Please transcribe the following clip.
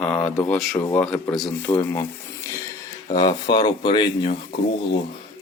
До вашої уваги презентуємо фару передню круглу.